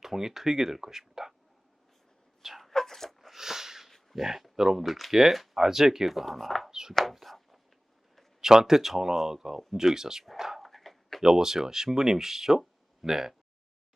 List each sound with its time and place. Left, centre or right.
0.0 s speech: centre
2.7 s a sound: centre
3.3 s a sound: centre
4.1 s speech: centre
6.1 s speech: centre
6.7 s chopping: centre
7.0 s chopping: centre
8.4 s speech: centre
10.6 s a sound: centre
11.2 s speech: centre